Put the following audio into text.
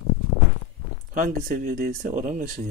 Hangi seviyedeyse oranın ışığı.